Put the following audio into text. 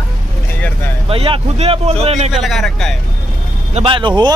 नहीं करता है। भैया खुद ही बोल रहे हैं, नहीं लगा रखा है। नहीं भाई हो।